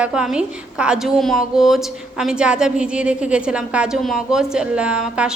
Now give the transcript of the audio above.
দেখো আমি কাজু মগজ আমি যা যা ভিজিয়ে রেখে গেছিলাম, কাজু মগজ।